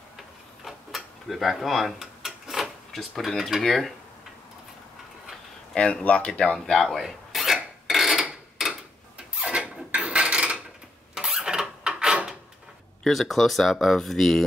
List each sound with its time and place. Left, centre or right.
0.7 s a sound: centre
6.0 s speech: left
6.4 s filing: centre
8.6 s tick-tock: centre
9.3 s a sound: right
13.0 s speech: centre